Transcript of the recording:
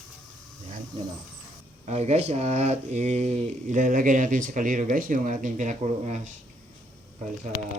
Yan, yan o. Ay guys, at ilalagay natin sa kaldero guys yung ating pinakulo na sa.